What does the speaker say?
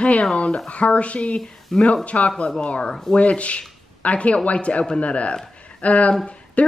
Pound Hershey milk chocolate bar, which I can't wait to open that up. There